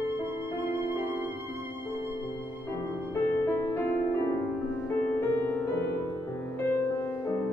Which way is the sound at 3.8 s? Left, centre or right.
Left.